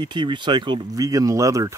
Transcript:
PET recycled vegan leather.